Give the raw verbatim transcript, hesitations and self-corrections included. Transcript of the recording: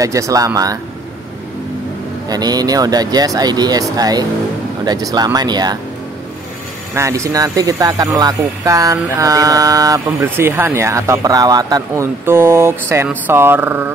Jazz lama. Ini ini Honda Jazz I D S I, Honda Jazz lama ini ya. Nah, di sini nanti kita akan melakukan uh, pembersihan ya atau perawatan untuk sensor.